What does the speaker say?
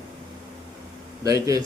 Daytoy.